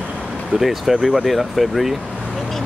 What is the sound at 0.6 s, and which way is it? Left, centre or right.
Speech, centre.